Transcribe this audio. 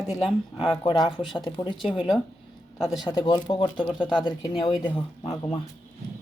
দিলাম। আর কয়টা আফুর সাথে পরিচয় হইলো, তাদের সাথে গল্প করতে করতে তাদেরকে নিয়ে ওই দেহ মা গো মা।